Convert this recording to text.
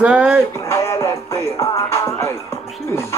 You can have that there. Hey. She was.